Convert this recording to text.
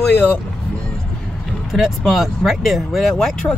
Way up to that spot right there where that white truck.